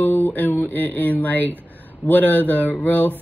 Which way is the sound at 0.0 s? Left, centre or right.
Left.